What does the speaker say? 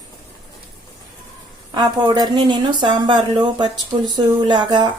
ఆ పౌడర్ని నేను సాంబార్లో పచ్చి పులుసు లాగా